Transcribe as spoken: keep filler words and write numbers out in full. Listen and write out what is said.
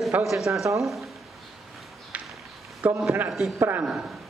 ភៅសិក្សាសង្ឃកុំថ្នាក់ទីប្រាំ។